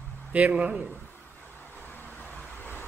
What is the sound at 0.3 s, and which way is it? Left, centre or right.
Speech, right.